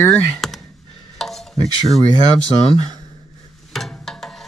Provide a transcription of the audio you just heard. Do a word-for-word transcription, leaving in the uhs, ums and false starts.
Here, make sure we have some.